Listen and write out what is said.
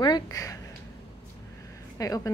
Work. I open